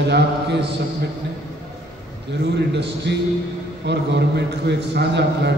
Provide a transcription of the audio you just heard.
आज आपके समिट ने जरूर इंडस्ट्री और गवर्नमेंट को एक साझा।